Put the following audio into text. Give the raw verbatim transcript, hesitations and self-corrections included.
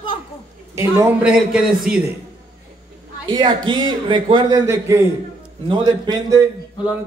El hombre es el que decide. Y aquí recuerden de que no depende.